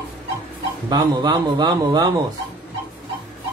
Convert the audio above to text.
Vamos, vamos, vamos, vamos.